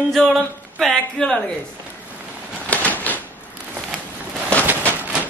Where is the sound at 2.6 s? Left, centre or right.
Left.